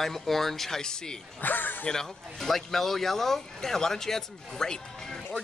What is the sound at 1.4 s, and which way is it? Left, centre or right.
Speech, left.